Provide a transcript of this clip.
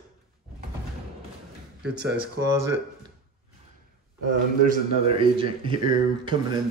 Good size closet. There's another agent here coming in.